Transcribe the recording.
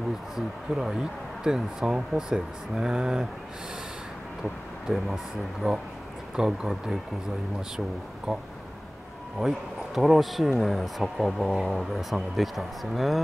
物プラ 1.3 補正ですね。撮ってますが、いかがでございましょうか。はい、新しいね、酒場屋さんができたんですよね。